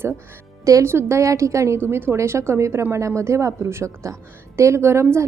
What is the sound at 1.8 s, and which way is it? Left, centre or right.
A woman's voice, right.